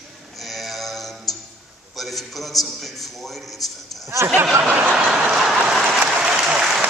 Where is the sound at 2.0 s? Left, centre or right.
Centre.